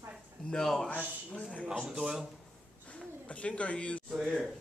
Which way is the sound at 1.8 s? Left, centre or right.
Centre.